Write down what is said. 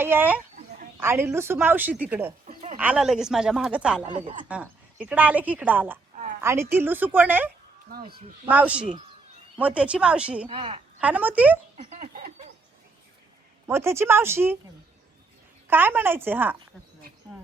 आई आहे आणि लुसू मावशी तिकडं आला लगेच, माझ्या मागच आला लगेच. हा, इकडं आले की इकडं आला. आणि ती लुसू कोण आहे? मावशी, मोत्याची मावशी. हा ना मोती, मोत्याची मावशी. काय म्हणायचे? हा.